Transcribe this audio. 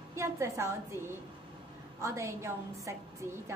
一隻手指，我哋用食指。